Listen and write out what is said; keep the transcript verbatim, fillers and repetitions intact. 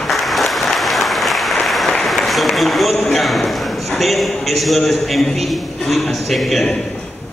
So on both counts, state as well as M P, we are second.